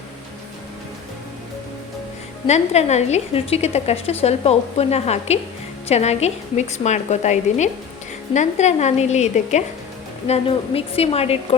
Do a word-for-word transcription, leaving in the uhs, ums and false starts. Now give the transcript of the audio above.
ನಂತರ ನಾನಿಲ್ಲಿ ರುಚಿಗೆ ತಕ್ಕಷ್ಟು ಸ್ವಲ್ಪ ಉಪ್ಪನ್ನು ಹಾಕಿ ಚೆನ್ನಾಗಿ ಮಿಕ್ಸ್ ಮಾಡ್ಕೋತಾ ಇದ್ದೀನಿ. ನಂತರ ನಾನಿಲ್ಲಿ ಇದಕ್ಕೆ ನಾನು ಮಿಕ್ಸಿ ಮಾಡಿಟ್ಕೊಂಡು.